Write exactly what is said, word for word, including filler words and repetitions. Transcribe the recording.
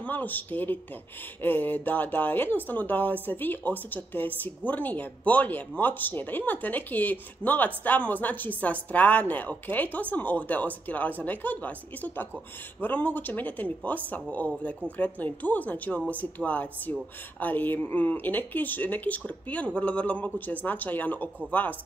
Malo štedite, e, da, da jednostavno da se vi osjećate sigurnije, bolje, moćnije, da imate neki novac tamo, znači sa strane, ok, to sam ovdje osjetila, ali za neke od vas isto tako, vrlo moguće menjate mi posao ovdje, konkretno i tu, znači imamo situaciju, ali mm, i neki, neki škorpion vrlo, vrlo moguće značajan oko vas.